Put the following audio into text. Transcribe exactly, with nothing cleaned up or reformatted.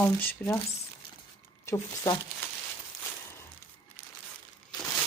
Almış biraz. Çok güzel.